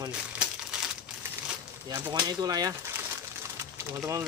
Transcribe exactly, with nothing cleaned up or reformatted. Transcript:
Ya pokoknya itulah ya teman-teman.